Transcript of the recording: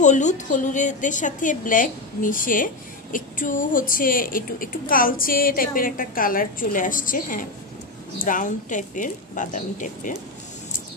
হলুদের সাথে ব্ল্যাক মিশে একটু হচ্ছে একটু একটু কালচে টাইপের একটা কালার চলে আসছে, হ্যাঁ, ব্রাউন টাইপের, বাদামি টাইপের।